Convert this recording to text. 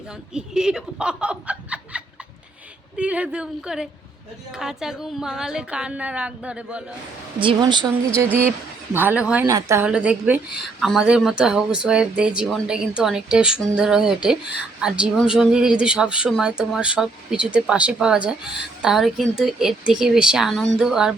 ই বাবা, দিলে দুম করে কাঁচা ঘুম ভাঙালে কান্না রাগ ধরে বলো। জীবনসঙ্গী যদি ভালো হয় না, তাহলে দেখবে আমাদের মতো হাউস ওয়াইফদের জীবনটা কিন্তু অনেকটাই সুন্দর হয়ে ওঠে। আর জীবনসঙ্গীকে যদি সব সময় তোমার সব কিছুতে পাশে পাওয়া যায়, তাহলে কিন্তু এর থেকে বেশি আনন্দ আর।